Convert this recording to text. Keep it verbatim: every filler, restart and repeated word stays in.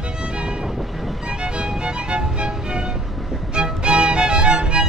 (no speech)